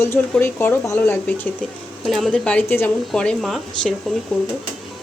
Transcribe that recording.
ঝোল করেই করো, ভালো লাগবে খেতে। মানে আমাদের বাড়িতে যেমন করে মা সেরকমই করবো।